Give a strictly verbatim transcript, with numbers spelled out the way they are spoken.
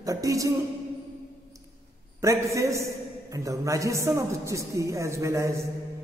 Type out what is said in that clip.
The teaching practices and the organization of the Chishti as well as.